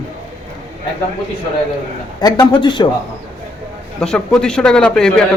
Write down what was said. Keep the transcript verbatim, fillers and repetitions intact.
একদম পঁচিশশো টাকা দেবেন। একদম পঁচিশশো। হ্যাঁ, হ্যাঁ। দর্শক, পঁচিশশো টাকা হলে আপনি এই পেয়ারটা।